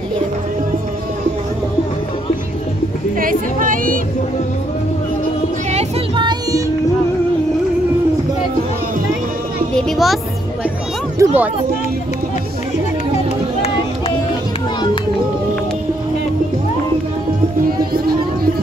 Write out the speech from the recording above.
Faisal भाई, फैसल भाई, Baby boss, to boss.